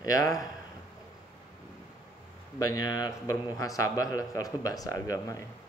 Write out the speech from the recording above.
Ya, banyak bermuhasabah lah kalau bahasa agama ya.